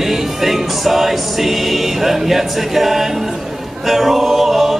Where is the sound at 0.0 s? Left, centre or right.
Centre.